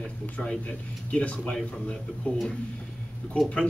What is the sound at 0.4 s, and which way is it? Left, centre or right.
Speech, left.